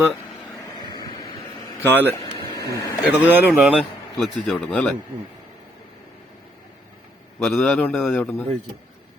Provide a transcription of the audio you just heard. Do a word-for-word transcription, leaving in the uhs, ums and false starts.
കാല് ഇടതുകാലം കൊണ്ടാണ് ക്ലച്ച് ചവിട്ടുന്നത് അല്ലേ? വലതുകാലം കൊണ്ട് ഏതാ ചവിട്ടുന്നത്? ബ്രേക്ക്.